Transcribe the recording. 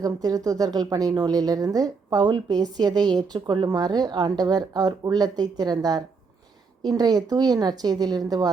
திருத்தூதர்கள் பணி நூலிலிருந்து. பவுல் பேசியதை ஏற்றுக்கொள்ளுமாறு ஆண்டவர் அவர் உள்ளத்தை திறந்தார். இன்றைய தூய நற்செய்தியிலிருந்து.